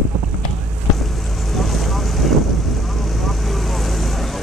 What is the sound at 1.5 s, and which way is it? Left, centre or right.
Boat, centre.